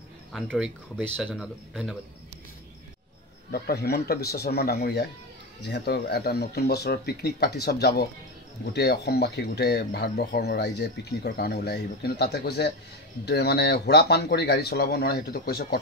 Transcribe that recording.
আন্তৰিক শুভেচ্ছা জনালোঁ। ধন্যবাদ। ডক্টৰ হিমন্ত বিশ্ব শৰ্মা ডাঙৰীয়াই যিহেতু এটা নতুন বছৰৰ পিকনিক পাৰ্টি চব যাব, গোটেই অসমবাসী, গোটেই ভাৰতবৰ্ষৰ ৰাইজে পিকনিকৰ কাৰণে ওলাই আহিব, কিন্তু তাতে কৈছে মানে সুৰাপান কৰি গাড়ী চলাব নোৱাৰে, সেইটোতো কৈছে।